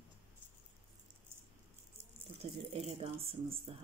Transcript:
Burada bir elegansımız daha.